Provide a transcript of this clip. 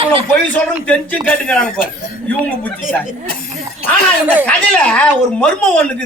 இவ்வளவு பொய் சொல்றேன்னு தெரிஞ்சு கேட்டுக்கிறாங்க பாரு இவங்க புத்திசாலி. ஆனா இந்த கதையில ஒரு மர்மம் ஒண்ணு.